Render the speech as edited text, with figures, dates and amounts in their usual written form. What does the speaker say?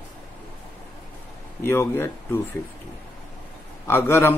ये हो गया 250। अगर हम।